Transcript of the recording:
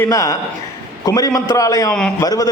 குமரி மந்திராலயம் வருவது.